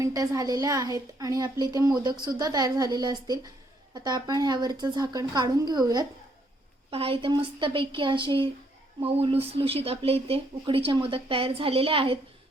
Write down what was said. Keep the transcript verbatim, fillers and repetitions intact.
मिनटं झालेल्या आहेत आणि आपले इथे मोदकसुद्धा तयार झालेले असतील. आता आपण ह्यावरचं झाकण काढून घेऊयात. पहा, इथे मस्तपैकी असे मऊ लुसलुशीत आपले इथे उकडीचे मोदक तयार झालेले आहेत.